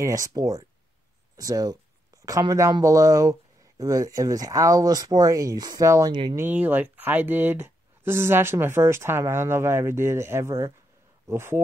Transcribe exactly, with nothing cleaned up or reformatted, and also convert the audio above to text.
In a sport. So comment down below if, it, if it's out of a sport and you fell on your knee like I did. This is actually my first time. I don't know if I ever did it ever before.